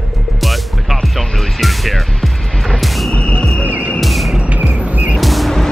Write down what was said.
But the cops don't really seem to care.